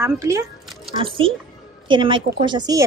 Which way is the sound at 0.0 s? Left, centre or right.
Centre.